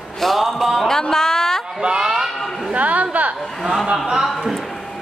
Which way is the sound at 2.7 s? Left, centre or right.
Right.